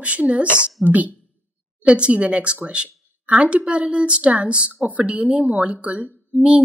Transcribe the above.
Option is B. Let's see the next question. Antiparallel strands of a DNA molecule means.